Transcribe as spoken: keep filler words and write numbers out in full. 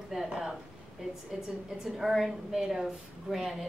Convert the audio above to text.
That up. It's, it's an, it's an urn made of granite.